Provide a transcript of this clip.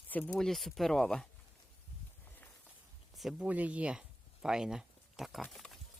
Цибулі суперова. Цибуля є файна така.